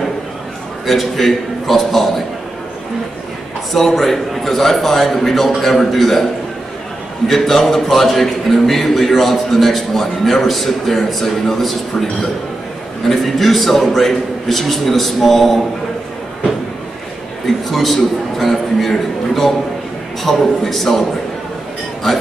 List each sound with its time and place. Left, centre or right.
0.8 s speech: centre
3.7 s speech: centre
7.2 s speech: centre
17.6 s speech: centre